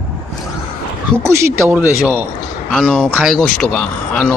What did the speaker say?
福祉っておるでしょう。介護士とか、